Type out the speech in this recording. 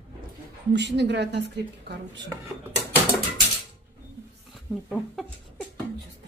Мужчина играет на скрипке, короче. Не помню.